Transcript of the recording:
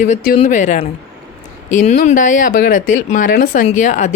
21 പേരാണ്. ഇന്നുണ്ടായ അപകടത്തിൽ മരണസംഖ്യ.